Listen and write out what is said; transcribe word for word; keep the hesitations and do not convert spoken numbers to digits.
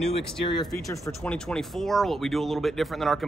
New exterior features for twenty twenty-four, what we do a little bit different than our